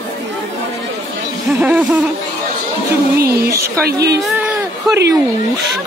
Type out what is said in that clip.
Мишка есть, хрюшка.